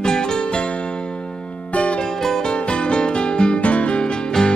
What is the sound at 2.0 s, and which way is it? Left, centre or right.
Music, centre.